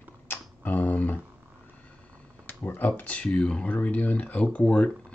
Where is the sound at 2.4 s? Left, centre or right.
Left.